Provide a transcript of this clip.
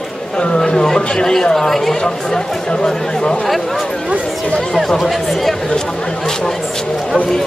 Retirés au centre olympique à Valderreba. Ils ne sont pas retirés le 31 décembre. Remis.